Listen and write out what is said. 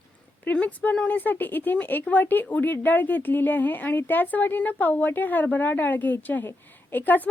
Premix बनवण्यासाठी इथे मी एक वाटी उडीद डाळ घेतलेली आहे आणि त्याच वाटीनं पाव वाटी हरभरा डाळ घ्यायची आहे. एकाच.